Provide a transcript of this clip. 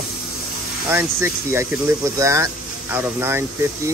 960, I could live with that out of 950.